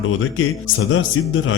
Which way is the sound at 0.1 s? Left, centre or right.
Left.